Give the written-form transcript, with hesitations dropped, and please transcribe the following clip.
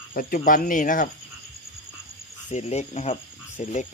ปัจจุบันนี้นะครับ เศษเหล็กนะครับเศษเหล็ก